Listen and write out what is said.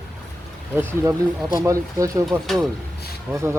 SCW Apam Balik Special Patrol. 01.